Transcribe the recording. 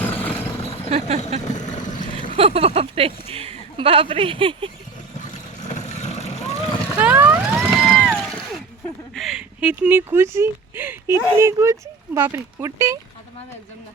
हो बापरे बापरे. इतनी खुशी, इतनी खुशी, बापरे. उठते. आता माझं जमणार.